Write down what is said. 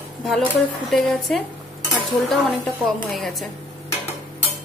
ভালো করে ফুটে গেছে আর ঝোলটাও অনেকটা কম হয়ে গেছে।